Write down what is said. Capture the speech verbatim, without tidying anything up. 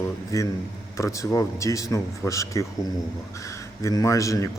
Він працював дійсно в важких умовах. Він майже ніколи.